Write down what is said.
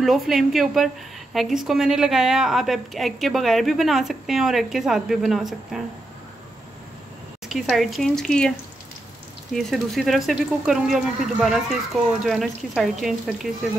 Low flame के ऊपर egg इसको मैंने लगाया। आप एग के बगैर भी बना सकते हैं और एग के साथ भी बना सकते हैं। इसकी साइड चेंज की है, ये इसे दूसरी तरफ से भी कुक करूँगी और मैं फिर दोबारा से इसको जो है ना इसकी साइड चेंज करके इसे।